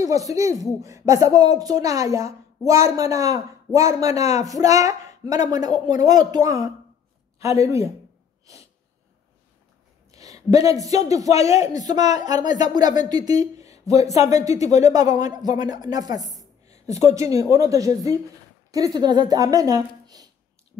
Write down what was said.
Wasulivu, basi abo wakusona haya, warimwa na furaha, mana mwana waho twaa. Haleluya. Bénédiction du foyer, nisoma harumwa Zaburi ya 28, 128, vo lemba va nafasi. Nisi continue. Au nom de Jésus Christ de Nazareth. Amen.